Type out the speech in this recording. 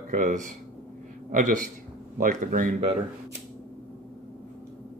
because I just like the green better.